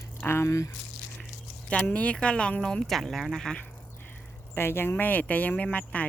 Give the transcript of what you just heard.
จันนี้ก็ลองโน้มจันแล้วนะคะ แต่ยังไม่มัดตาย